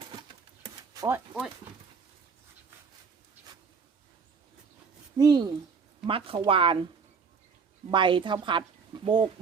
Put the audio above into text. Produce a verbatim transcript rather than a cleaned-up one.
โอ๊ยโอ๊ย นี่มัคควาน ใบทพัดโบก